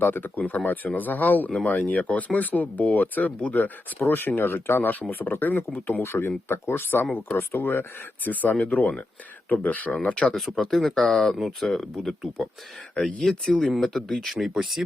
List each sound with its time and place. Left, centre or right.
0.0 s speech: left
10.3 s speech: centre
12.9 s speech: centre
13.4 s speech: centre
14.3 s speech: centre